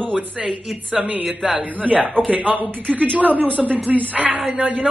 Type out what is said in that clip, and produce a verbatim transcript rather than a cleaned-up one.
Who would say it's a me Italian. Yeah, okay, uh, c- could you help me with something, please? Ah, no, you know.